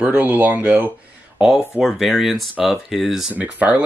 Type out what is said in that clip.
Luongo, all four variants of his McFarlane.